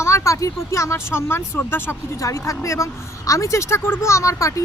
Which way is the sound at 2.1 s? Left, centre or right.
Left.